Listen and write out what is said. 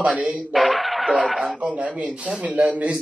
万年大大东讲个面，啥物来？